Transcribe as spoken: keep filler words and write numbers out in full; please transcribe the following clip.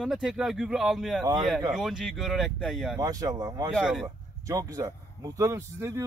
Yanına tekrar gübre almaya Harika. diye yoncayı görerekten yani. Maşallah maşallah. Yani. Çok güzel. Muhtarım siz ne diyorsunuz?